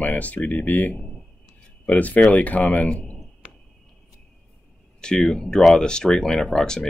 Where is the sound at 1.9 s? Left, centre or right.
Left.